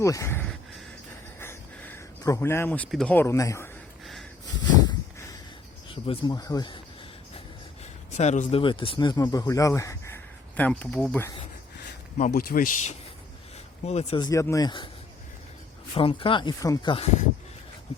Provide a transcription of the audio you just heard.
Прогуляємось під гору нею, щоб ви змогли все роздивитись. Вниз ми би гуляли, темп був би, мабуть, вищий. Вулиця з'єднує Франка і Франка.